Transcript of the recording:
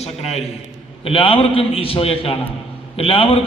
സക്രാരി. എല്ലാവർക്കും ഈശോയെ കാണാം, എല്ലാവർക്കും.